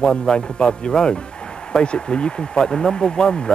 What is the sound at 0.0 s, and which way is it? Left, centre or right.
Speech, left.